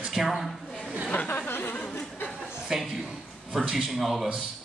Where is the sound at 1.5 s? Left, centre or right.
Left.